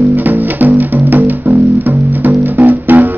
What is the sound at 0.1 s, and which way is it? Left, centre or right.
Music, right.